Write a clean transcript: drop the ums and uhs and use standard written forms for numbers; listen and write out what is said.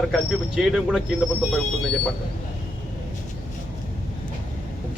కల్పింప చేయడం కూడా కేంద్ర ప్రభుత్వంపై ఉంటుందని చెప్పండి.